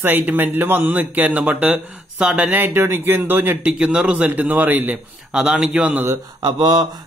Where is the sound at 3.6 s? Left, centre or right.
Centre; by 4.9 s right.